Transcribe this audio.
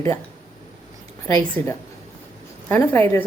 ഇടുക, റൈസ് ഇടുക. അതാണ് ഫ്രൈഡ് റൈസ്.